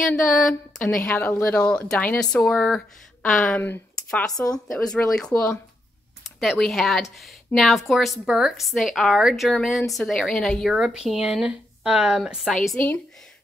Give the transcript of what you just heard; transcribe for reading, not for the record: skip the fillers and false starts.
Panda, and they had a little dinosaur fossil that was really cool that we had. Now, of course, Birx, they are German, so they are in a European sizing.